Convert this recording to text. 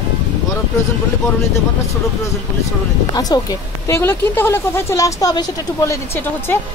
বড় প্রয়োজন পড়লে বড় নিতে পারবে, ছোট প্রয়োজন পড়লে ছোট নিতে পারবে। আচ্ছা ওকে, তো এগুলো কিনতে হলে কোথায় চলে আসতে হবে সেটা একটু বলে দিচ্ছি। এটা হচ্ছে